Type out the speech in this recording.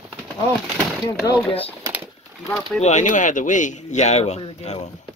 Oh, you can't go yet. You gotta play the game. Well, I knew I had the Wii. Yeah, I will. I will.